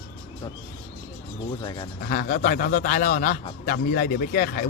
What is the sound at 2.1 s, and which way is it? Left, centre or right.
A man's voice, left.